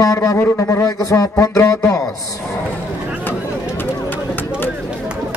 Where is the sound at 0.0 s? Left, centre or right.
Left.